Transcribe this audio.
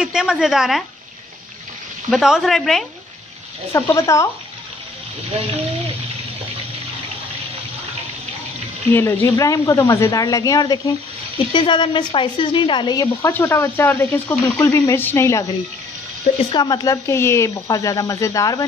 कितने मज़ेदार हैं, बताओ ज़रा इब्राहिम, सबको बताओ। ये लो जी, इब्राहिम को तो मज़ेदार लगे हैं। और देखें इतने ज़्यादा हमने स्पाइसेस नहीं डाले, ये बहुत छोटा बच्चा है और देखें इसको बिल्कुल भी मिर्च नहीं लग रही, तो इसका मतलब कि ये बहुत ज़्यादा मज़ेदार बने।